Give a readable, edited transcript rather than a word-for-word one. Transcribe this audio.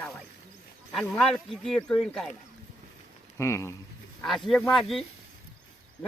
लावायची आणि माल किती येतोय आणि काय नाही. हम्म. अशी एक माझी.